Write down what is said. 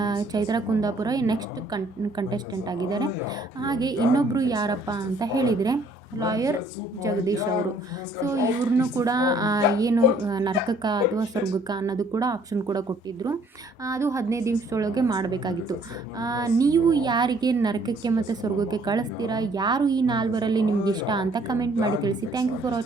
Chaitra Kundapura next contestant ಆಗಿದ್ದಾರೆ. ಹಾಗೆ ಇನ್ನೊಬ್ಬರು ಯಾರಪ್ಪ ಅಂತ ಹೇಳಿದರೆ ಲಾಯರ್ ಜಗದೀಶ್ ಅವರು. ಸೊ ಇವ್ರನ್ನೂ ಕೂಡ ಏನು ನರಕಕ್ಕೆ ಅಥವಾ ಸ್ವರ್ಗಕ್ಕೆ ಅನ್ನೋದು ಕೂಡ ಆಪ್ಷನ್ ಕೂಡ ಕೊಟ್ಟಿದ್ದರು. ಅದು 15 ನಿಮಿಷದೊಳಗೆ ಮಾಡಬೇಕಾಗಿತ್ತು. ನೀವು ಯಾರಿಗೆ ನರಕಕ್ಕೆ ಮತ್ತು ಸ್ವರ್ಗಕ್ಕೆ ಕಳಿಸ್ತೀರಾ, ಯಾರು ಈ ನಾಲ್ವರಲ್ಲಿ ನಿಮ್ಗೆ ಇಷ್ಟ ಅಂತ ಕಮೆಂಟ್ ಮಾಡಿ ತಿಳಿಸಿ. Thank you for watching.